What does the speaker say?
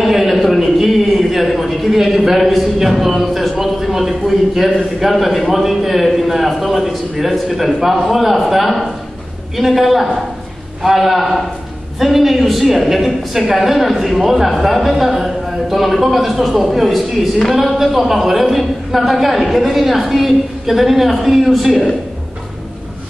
Για ηλεκτρονική διαδημοτική διακυβέρνηση, για τον θεσμό του Δημοτικού ΙΚΕΤ, την κάρτα Δημότη και την αυτόματη εξυπηρέτηση κτλ. Όλα αυτά είναι καλά. Αλλά δεν είναι η ουσία, γιατί σε κανέναν δήμο όλα αυτά το νομικό καθεστώς το οποίο ισχύει σήμερα δεν το απαγορεύει να τα κάνει και δεν είναι αυτή η ουσία.